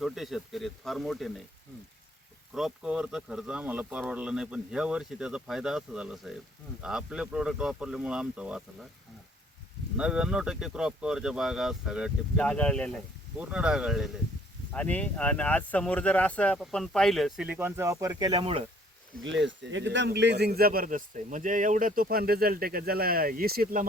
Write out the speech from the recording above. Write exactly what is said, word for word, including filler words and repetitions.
छोटे शेतकरी आहेत, फार मोठे नाही. हम्म. क्रॉप कव्हरचा खर्च आम्हाला परवडला नाही, पण ह्या वर्षी त्याचा फायदा असा झाला साहेब, हम्म. आपले प्रोडक्ट वापरल्यामुळे आमचा वाचला. हा. नव्याण्णव टक्के क्रॉप कव्हरच्या बागा आज सगळ्या टिपक्या डागाळलेलं आहे. पूर्ण डागाळलेले आहेत. आणि आणि आज समोर जर असं आपण पाहिलं, सिलिकॉनचा वापर केल्यामुळं ग्लेज त्याचे एकदम ग्लेझिंग जबरदस्त आहे. म्हणजे एवढं तुफान रिझल्ट आहे का ज्याला इशीतला.